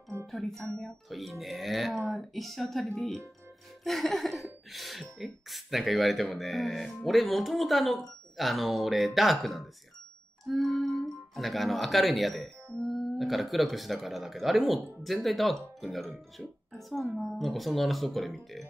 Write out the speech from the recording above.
うん、鳥さんだよ。といいね。もう一生鳥でいい。 X なんか言われてもね、俺もともと俺ダークなんですよ。なんか明るいの嫌で。だから暗くしたからだけど、あれもう全体ダークになるんでしょ？あ、そうなん。なんかそんな話どっかで見て。